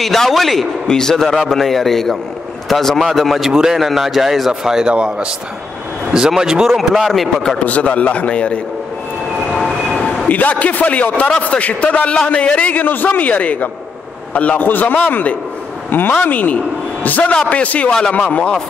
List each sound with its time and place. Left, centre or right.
0.0 s a man's voice: centre
0.8 s a man's voice: centre
7.1 s a man's voice: centre
7.5 s a man's voice: left
9.5 s train: centre
10.2 s a man's voice: left
12.8 s a man's voice: left
14.6 s a man's voice: left
17.3 s a man's voice: left